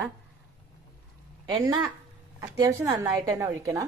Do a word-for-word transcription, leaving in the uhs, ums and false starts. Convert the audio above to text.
എണ്ണ അത്യാവശ്യം നന്നായിട്ട് തന്നെ ഒഴിക്കണം.